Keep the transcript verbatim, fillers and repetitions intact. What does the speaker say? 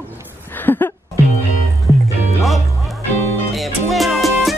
No.